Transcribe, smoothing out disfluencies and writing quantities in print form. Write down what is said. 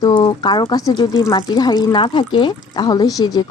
তো কারো কাছে যদি মাটির হাঁড়ি না থাকে তাহলে সে যে